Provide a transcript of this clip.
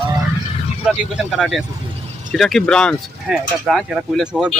Tripura Kyokushin karate association. এটা কি branch? হ্যাঁ, এটা ব্রাঞ্চ, এটা কৈলাসহর।